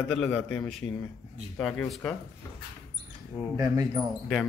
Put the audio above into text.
Leather लगाते हैं machine में ताकि उसका वो डैमेज ना हो। डैमेज।